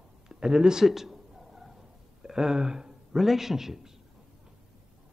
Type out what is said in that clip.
And illicit relationships.